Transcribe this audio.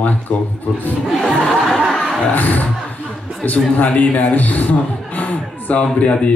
Ecco, su una linea, diciamo, sobria di.